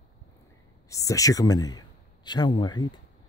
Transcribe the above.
Yesseɛc-ikum manaya. Ca n waḥid.